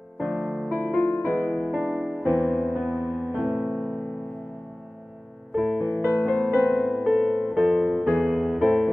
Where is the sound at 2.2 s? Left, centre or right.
Left.